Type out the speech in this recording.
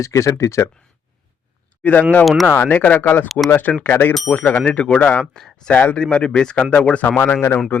Education teacher. ఈ విధంగా ఉన్న అనేక రకాల school assistant category పోస్టులకు అన్నిటి కూడా శాలరీ మరియు బేసిక్ అంతా కూడా సమానంగానే ఉంటుంది.